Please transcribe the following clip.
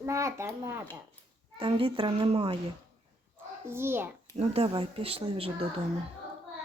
Надо, надо. Там вітра немає. Є. Ну давай, пішли вже додому.